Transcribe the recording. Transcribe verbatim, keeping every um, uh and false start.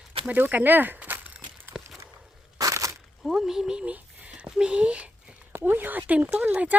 มาดูกันเด้อ โอ้มีมีมี มี อุ้ยยอดเต็มต้นเลยจ้า